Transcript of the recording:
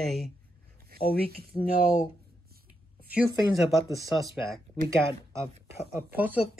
Or we get to know a few things about the suspect. We got a post of.